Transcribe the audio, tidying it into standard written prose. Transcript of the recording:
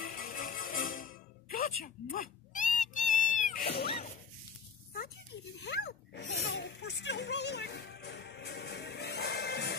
Gotcha! Thought you needed help. Oh no, we're still rolling.